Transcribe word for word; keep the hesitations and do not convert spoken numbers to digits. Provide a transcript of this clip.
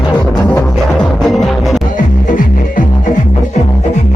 (no speech)